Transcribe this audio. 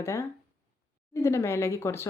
ഇതിന്റെ മേലേക്ക് കുറച്ച്